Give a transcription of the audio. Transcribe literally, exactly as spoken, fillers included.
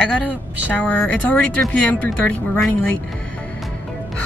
I gotta shower. It's already three p m, three thirty. We're running late.